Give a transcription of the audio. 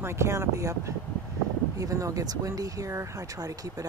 My canopy up, even though it gets windy here, I try to keep it